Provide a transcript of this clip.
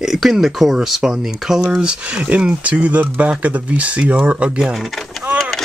in the corresponding colors into the back of the VCR again.